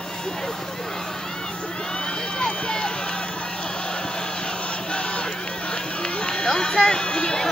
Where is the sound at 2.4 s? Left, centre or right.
Left.